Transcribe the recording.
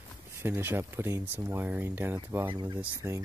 Finish up putting some wiring down at the bottom of this thing.